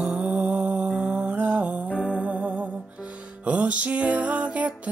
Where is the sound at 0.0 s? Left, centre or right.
Right.